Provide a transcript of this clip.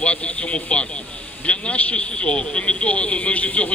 В цьому парку. Для нас що з цього, крім того, ну ми ж цього.